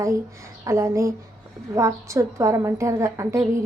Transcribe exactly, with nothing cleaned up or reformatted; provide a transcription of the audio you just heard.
అలానే వాక్చత్వారం అంటారు అంటే.